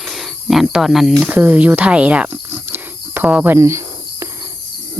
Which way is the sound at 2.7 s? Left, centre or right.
Right.